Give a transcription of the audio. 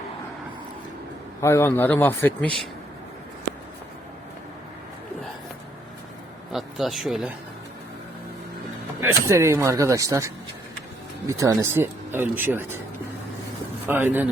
Hayvanları mahvetmiş. Hatta şöyle göstereyim arkadaşlar. Bir tanesi ölmüş, evet. Aynen.